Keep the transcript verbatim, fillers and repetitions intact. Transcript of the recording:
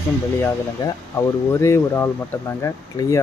வெளியாகலைங்க. அவர் ஒரே ஒரு ஆள் மட்டும்தாங்க கிளியர்.